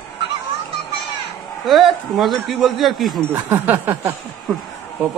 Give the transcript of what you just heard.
তোমার যে কি বলছি আর কি শুনতে।